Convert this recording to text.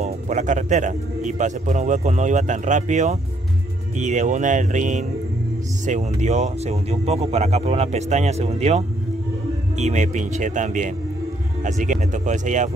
Por la carretera y pasé por un hueco, no iba tan rápido y de una el rin se hundió un poco, por acá por una pestaña se hundió y me pinché también. Así que me tocó ese ya.